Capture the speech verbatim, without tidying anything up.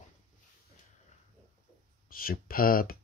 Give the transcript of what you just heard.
Superb.